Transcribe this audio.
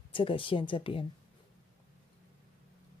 这个线这边。